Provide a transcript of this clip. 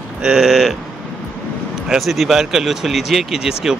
ऐसी दीवार का लुत्फ़ लीजिए कि जिसके।